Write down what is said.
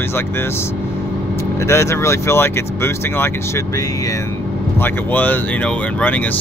Like this, it doesn't really feel like it's boosting like it should be and like it was, you know, and running as